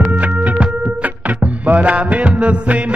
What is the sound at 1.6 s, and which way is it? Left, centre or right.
Mantra, right.